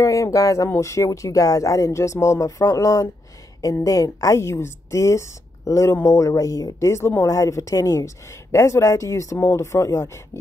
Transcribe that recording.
Here I am, guys. I'm going to share with you guys. I didn't just mow my front lawn, and then I used this little mower right here. This little mower, I had it for 10 years. That's what I had to use to mow the front yard.